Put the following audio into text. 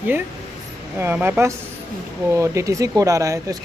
ये हमारे पास वो DTC code आ रहा है। तो इसके।